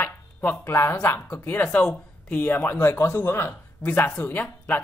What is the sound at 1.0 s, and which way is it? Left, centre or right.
Speech, left.